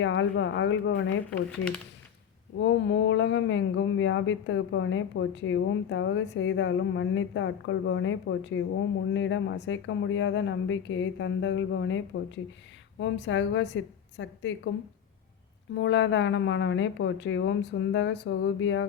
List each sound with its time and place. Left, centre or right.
0.0 s a woman's voice: left
1.4 s speech: centre
2.6 s speech: left
15.7 s speech: left